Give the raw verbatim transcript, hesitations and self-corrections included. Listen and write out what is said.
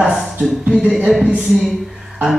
To P D A P C and.